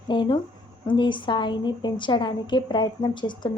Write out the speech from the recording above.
నేను నీ స్థాయిని పెంచడానికి ప్రయత్నం చేస్తున్నాను.